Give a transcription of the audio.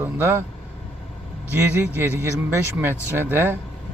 Geri geri 25 metrede.